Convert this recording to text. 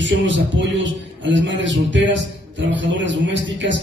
Los apoyos a las madres solteras, trabajadoras domésticas.